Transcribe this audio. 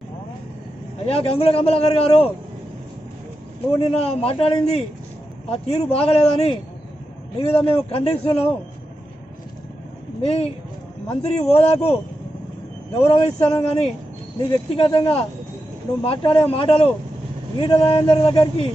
అయ్యా గంగుల కమలాకర్ గారు, నువ్వు నిన్న మాట్లాడింది ఆ తీరు బాగలేదని నీ మీద మేము ఖండిస్తున్నాము. మీ మంత్రి హోదాకు గౌరవిస్తున్నాం, కానీ నీ వ్యక్తిగతంగా నువ్వు మాట్లాడే మాటలు ఈటల రాజేందర్ దగ్గరికి.